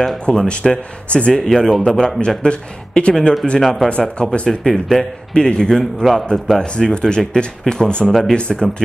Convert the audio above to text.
Kullanışlı, sizi yarı yolda bırakmayacaktır. 2400 mAh kapasiteli pil de 1-2 gün rahatlıkla sizi götürecektir. Pil konusunda da bir sıkıntı yok.